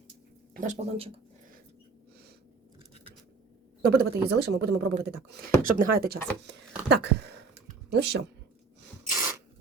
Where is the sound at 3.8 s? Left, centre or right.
Right.